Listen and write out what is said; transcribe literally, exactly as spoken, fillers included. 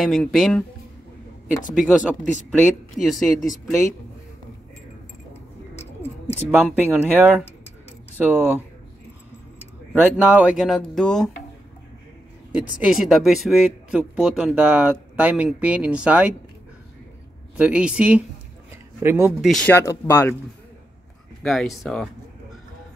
Timing pin. It's because of this plate. You see this plate, it's bumping on here. So right now I gonna do, it's easy, the best way to put on the timing pin inside. So easy, remove this shut off valve, guys. So.